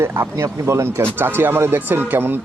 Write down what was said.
আপনি আপনি বলেন কেন? চাচি আমারে দেখছেন কেমন।